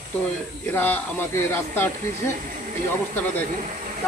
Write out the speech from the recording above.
তো এরা আমাকে রাস্তা আটকেছে, এই অবস্থাটা দেখেন।